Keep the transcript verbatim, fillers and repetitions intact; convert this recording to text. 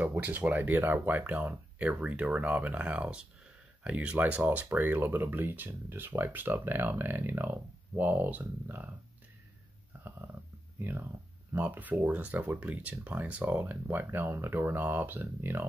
Which is what I did. I wiped down every doorknob in the house. I used Lysol spray, a little bit of bleach, and just wipe stuff down, man. You know, walls and, uh, uh, you know, mop the floors and stuff with bleach and Pine Sol, and wipe down the doorknobs and, you know,